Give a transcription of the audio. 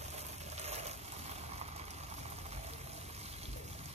(no speech)